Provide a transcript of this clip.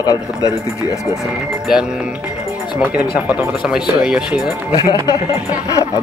Bakal tetap dari TGS besok. Dan semoga kita bisa foto-foto sama Shuhei Yoshida.